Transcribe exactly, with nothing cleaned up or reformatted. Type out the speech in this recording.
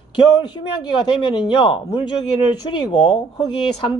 겨울 휴면기가 되면은요, 물주기를 줄이고 흙이 삼